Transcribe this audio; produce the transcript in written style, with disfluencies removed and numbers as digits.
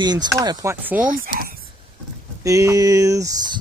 The entire platform is